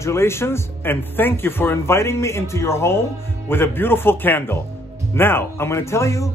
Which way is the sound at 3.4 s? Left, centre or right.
Left.